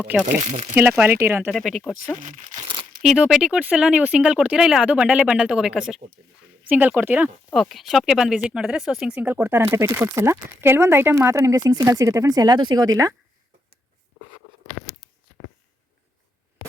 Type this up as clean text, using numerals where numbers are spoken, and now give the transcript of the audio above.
Okay, ಎಲ್ಲ quality ಇರುವಂಥದ್ದೇ petticoats. ಇದು petticoats ಎಲ್ಲ ನೀವು ಸಿಂಗಲ್ ಕೊಡ್ತೀರಾ, ಇಲ್ಲ ಅದು ಬಂಡಲೇ ಬಂಡಲ್ ತೊಗೋಬೇಕಾ ಸರ್? ಸಿಂಗಲ್ ಕೊಡ್ತೀರಾ? ಓಕೆ, ಶಾಪ್ಗೆ ಬಂದು ವಿಸಿಟ್ ಮಾಡಿದ್ರೆ ಸೊ ಸಿಂಗಲ್ ಕೊಡ್ತಾರಂತೆ ಪೆಟಿಕೋಟ್ಸ್ ಎಲ್ಲ. ಕೆಲವೊಂದು ಐಟಮ್ ಮಾತ್ರ ನಿಮಗೆ ಸಿಂಗಲ್ ಸಿಗುತ್ತೆ ಫ್ರೆಂಡ್ಸ್, ಎಲ್ಲದೂ ಸಿಗೋದಿಲ್ಲ.